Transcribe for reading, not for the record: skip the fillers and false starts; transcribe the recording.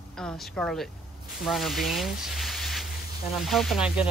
Scarlet runner beans. And I'm hoping I get